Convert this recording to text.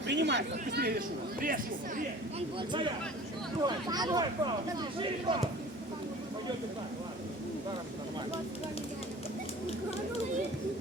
Принимай, быстрее, режь угол, режь угол, режь. Твоя. Другой, другой, право, быстрее, шире, право. Пойдет так, ладно. Ударом нормально.